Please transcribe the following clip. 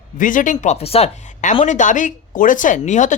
Visiting professor. এমনই দাবি করেছেন নিহত।